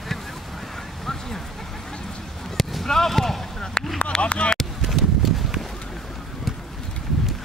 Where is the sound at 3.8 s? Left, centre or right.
Left.